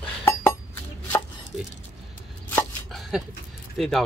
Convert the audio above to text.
They